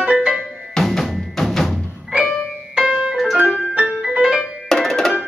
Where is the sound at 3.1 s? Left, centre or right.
Centre.